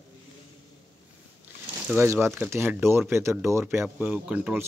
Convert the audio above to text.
तो गाइस बात करते हैं डोर पे, तो डोर पे आपको कंट्रोल्स।